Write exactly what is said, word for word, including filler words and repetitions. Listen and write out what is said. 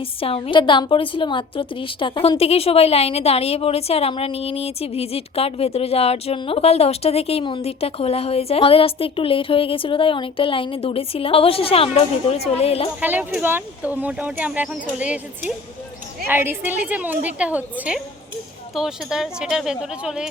Chowmein. এটার দাম পড়েছিল মাত্র ত্রিশ টাকা। এখন থেকেই সবাই লাইনে দাঁড়িয়ে পড়েছে, আর আমরা নিয়ে নিয়েছি ভিজিট কার্ড ভেতরে যাওয়ার জন্য। সকাল দশটা থেকে এই মন্দিরটা খোলা হয়ে যায়। আমাদের আসতে একটু লেট হয়ে গেছিল, তাই অনেকটা লাইনে দূরে ছিলাম। অবশেষে আমরাও ভেতরে চলে এলাম। হ্যালো এভরিওয়ান, তো মোটামুটি আমরা এখন চলে এসেছি। আর রিসেন্টলি যে মন্দিরটা হচ্ছে, তো সেটার সেটার ভেতরে চলে।